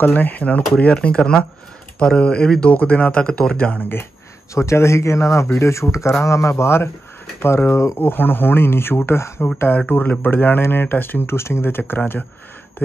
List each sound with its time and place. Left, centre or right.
0.0 s speech: left
4.6 s speech: left
7.7 s speech: left
8.0 s speech: left
9.8 s speech: left